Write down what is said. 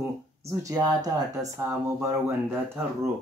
Zuciyata ta samu bargon da tarro.